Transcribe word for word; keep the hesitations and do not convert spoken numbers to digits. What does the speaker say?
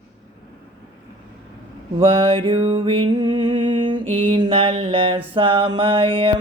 വരുവിൻ ഈ നല്ല സമയം.